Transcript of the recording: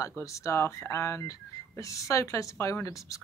That good stuff. And we're so close to 500 subscribers.